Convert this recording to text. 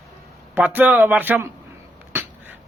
10 വർഷം.